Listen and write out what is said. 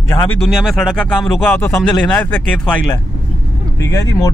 जहाँ भी दुनिया में सड़क का काम रुका हो तो समझ लेना है इस पे केस फाइल है, ठीक है जी।